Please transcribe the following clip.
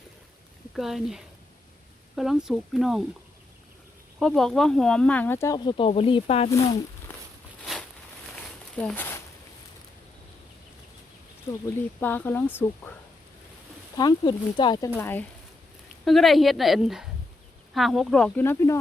ปีกายนี่ กำลังสุกพี่น้อง เขาบอกว่าหอมมากนะจ้า สตรอเบอรี่ป่าพี่น้อง จ้ะ สตรอเบอรี่ป่ากำลังสุก ทางขึ้นพุ้นจ้าจังหลาย มันก็ได้เห็ดน่ะ ห้าหกดอกอยู่นะพี่น้อง